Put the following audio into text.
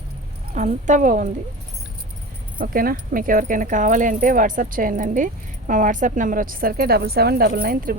అంతా బాగుంది. ఓకేనా? మీకు ఎవరికైనా కావాలి అంటే వాట్సాప్ చేయండి. మా వాట్సాప్ నెంబర్ వచ్చేసరికి 77993.